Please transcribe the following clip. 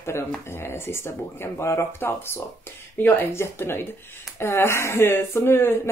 Den sista boken bara rakt av så. Men jag är jättenöjd. Så nu.